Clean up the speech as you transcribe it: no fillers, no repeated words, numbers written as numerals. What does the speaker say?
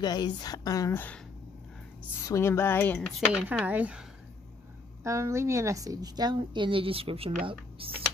Guys, swinging by and saying hi, leave me a message down in the description box.